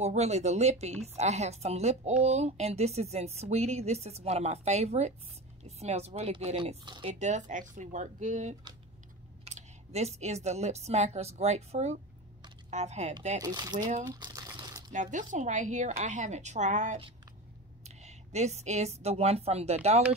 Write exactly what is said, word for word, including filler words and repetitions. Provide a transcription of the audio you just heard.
Well, really the lippies. I have some lip oil, and this is in Sweetie. This is one of my favorites. It smells really good, and it's, it does actually work good. This is the Lip Smackers Grapefruit. I've had that as well. Now this one right here, I haven't tried. This is the one from the Dollar